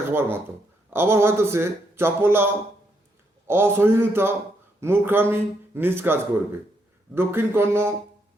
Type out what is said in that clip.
দেখাবার মতো। আবার হয়তো সে চপলা, অসহিষ্ণুতা, মূর্খামি, নিজ কাজ করবে। দক্ষিণ কর্ণ।